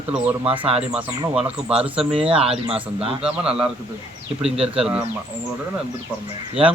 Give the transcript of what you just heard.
ஒரு மாசம் ஆடி மாசம்னா உனக்கு வருஷமே ஆடி மாசம் தான். இதுதாம்மா நல்லா இருக்குது. இப்படி இங்க இருக்கிறது. ஆமா, உங்களோட தான் நான் இருந்துட்டு போறேன். என்.